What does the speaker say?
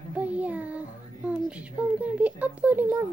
But yeah, she's probably gonna be uploading more.